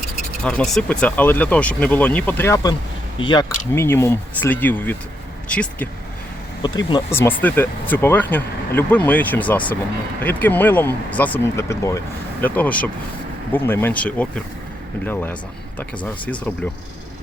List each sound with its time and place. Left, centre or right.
0.4 s speech: centre
6.6 s speech: centre